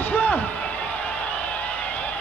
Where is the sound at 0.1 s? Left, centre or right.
Left.